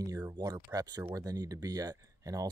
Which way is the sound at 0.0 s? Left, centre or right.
Right.